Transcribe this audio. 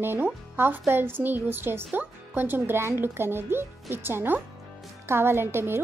నేను half పర్ల్స్ని use చేస్తూ కొంచెం గ్రాండ్ లుక్ అనేది ఇచ్చాను. కావాలంటే మీరు